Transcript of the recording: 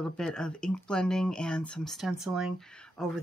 Little bit of ink blending and some stenciling over.